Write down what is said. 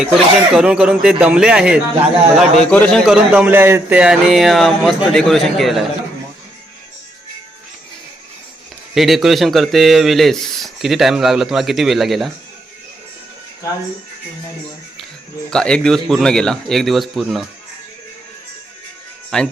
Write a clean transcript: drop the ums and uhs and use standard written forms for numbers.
Decoration करून करून ते दमले आहेत. बघा, डेकोरेशन करून दमले आहेत ते आणि मस्त डेकोरेशन केलेलं आहे. हे डेकोरेशन करते वेळेस किती टाइम लागला तुम्हाला? किती वेळ गेला? काल पूर्ण दिवस. का एक दिवस पूर्ण गेला? एक दिवस पूर्ण. आणि.